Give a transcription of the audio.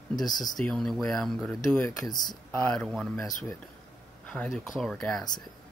This is the only way I'm going to do it because I don't want to mess with hydrochloric acid.